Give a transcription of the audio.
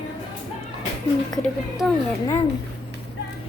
그리고 또 얘는.